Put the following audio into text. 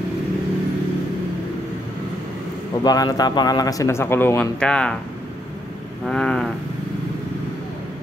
O baka natapang ka lang kasi nasa kulungan ka. Ah.